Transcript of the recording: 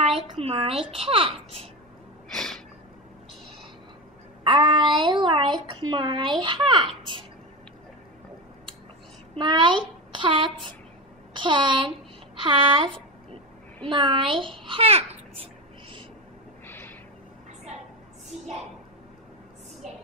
Like my cat. I like my hat. My cat can have my hat.